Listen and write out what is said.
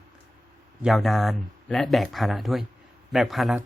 ยาวนานและแบกภาระด้วย แบกภาระ